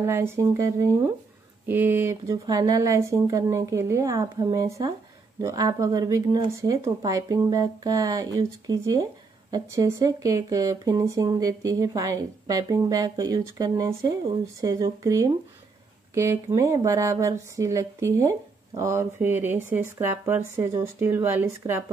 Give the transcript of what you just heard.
Icing कर रही हूँ। ये जो फाइनल आइसिंग करने के लिए आप हमेशा, जो आप अगर बिगनर्स है तो पाइपिंग बैग का यूज कीजिए, अच्छे से केक फिनिशिंग देती है piping bag use करने से। उससे जो क्रीम केक में बराबर सी लगती है। और फिर ऐसे स्क्रैपर से, जो स्टील वाली स्क्रैपर।